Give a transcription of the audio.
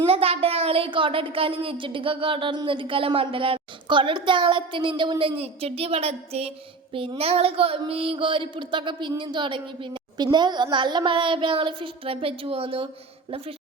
പിന്നെ താട്ടെ ഞങ്ങൾ കൊട എടുക്കാൻ ഞെച്ചുട്ടിക്കൊക്കെ കൊട എടുക്കാനുള്ള മണ്ടലാണ്. കൊട എടുത്ത് ഞങ്ങൾ എത്തുന്നതിന്റെ മുന്നേ ഞെച്ചുട്ടി ഇവിടെ എത്തി. പിന്നെ ഞങ്ങൾ മീൻ കോരിപ്പിടുത്തൊക്കെ പിന്നെയും തുടങ്ങി. പിന്നെ നല്ല മഴ ആയപ്പോൾ ഞങ്ങൾ ഫിഷ് ട്രാപ്പ് വെച്ച് പോന്നു. പിന്നെ ഫിഷ്.